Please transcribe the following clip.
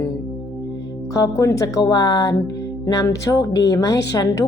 ขอบคุณจักรวาลนำโชคดีมาให้ฉันทุก